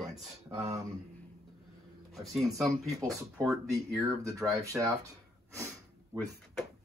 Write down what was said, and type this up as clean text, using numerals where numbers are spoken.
Joints. I've seen some people support the ear of the drive shaft with